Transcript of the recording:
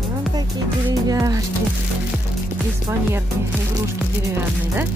Вот такие деревяшки. Из фанерки, игрушки деревянные, да?